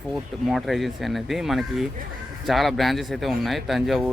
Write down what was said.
Fort motor agency అనేది మనకి చాలా బ్రాంచెస్ అయితే ఉన్నాయి. తంజావూరు,